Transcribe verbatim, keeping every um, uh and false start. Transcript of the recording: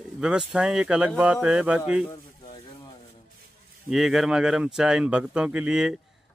व्यवस्थाएं एक अलग बात है, बाकी ये गर्मा गर्म चाय इन भक्तों के लिए।